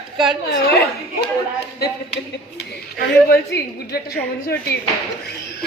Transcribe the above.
আমি বলছি গুড্ডুর একটা সম্বন্ধ সব ঠিক।